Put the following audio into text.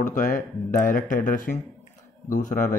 तो है direct addressing, दूसरा।